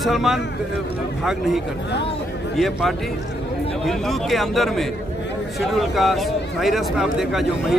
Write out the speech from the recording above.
मुसलमान भाग नहीं करते। ये पार्टी हिंदू के अंदर में schedule caste virus में आप देखा जो महिला।